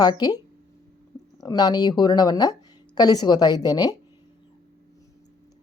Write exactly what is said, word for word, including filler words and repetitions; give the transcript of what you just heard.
ಹಾಕಿ ನಾನು ಈ ಹೂರಣವನ್ನು ಕಲಿಸ್ಕೋತಾ ಇದ್ದೇನೆ.